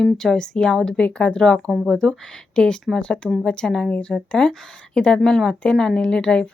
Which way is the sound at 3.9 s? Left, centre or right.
Left.